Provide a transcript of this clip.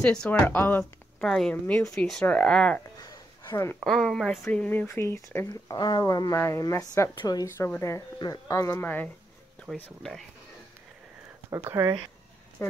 This is where all of my Mewfies are at. All my free Mewfies and all of my messed up toys over there. And all of my toys over there. Okay.